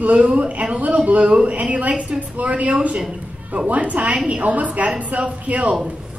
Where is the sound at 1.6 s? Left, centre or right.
Right.